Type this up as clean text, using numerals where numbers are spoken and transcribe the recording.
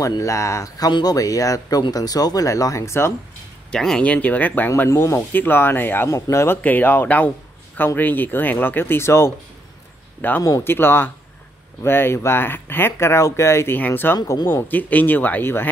Mình là không có bị trùng tần số với lại loa hàng xóm. Chẳng hạn như anh chị và các bạn mình mua một chiếc loa này ở một nơi bất kỳ đâu, không riêng gì cửa hàng loa kéo Tiso. Đó, mua một chiếc loa về và hát karaoke thì hàng xóm cũng mua một chiếc y như vậy và hát.